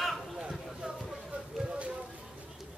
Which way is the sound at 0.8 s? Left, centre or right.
Right.